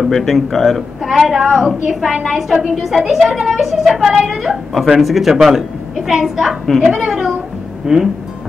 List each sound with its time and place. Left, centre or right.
0.1 s a woman's voice: centre